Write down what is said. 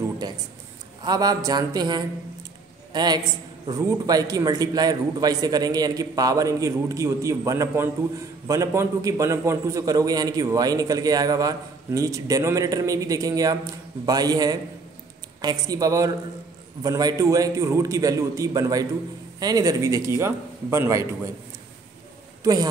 Root x. अब आप जानते हैं x root Y की multiply root Y से करेंगे, यानी कि पावर इनकी रूट की होती है 1/2, 1/2 की 1/2 से करोगे यानी कि वाई निकल के आएगा बाहर। नीचे डेनोमिनेटर में भी देखेंगे आप वाई है, एक्स की पावर 1/2 है क्योंकि रूट की वैल्यू होती है 1/2, एंड इधर भी देखिएगा 1/2 है। तो यहाँ।